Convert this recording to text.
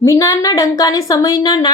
મિનારના ડંકાને સમયના.